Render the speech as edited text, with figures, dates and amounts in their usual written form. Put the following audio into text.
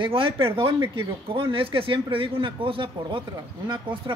Digo, ay, perdón, me equivocó, es que siempre digo una cosa por otra, una costra.